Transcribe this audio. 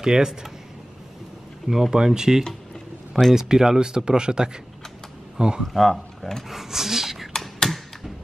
Jest. No powiem ci, panie Spiralus, to proszę tak. O. A, okej.